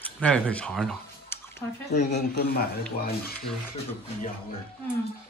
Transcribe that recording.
那也可以尝一尝。好吃。这个跟买的瓜你吃是不是不一样味儿？嗯。